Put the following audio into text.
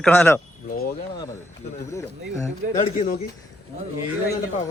എടുക്കണല്ലോ. നോക്കി.